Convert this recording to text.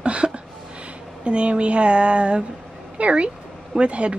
And then we have Harry with head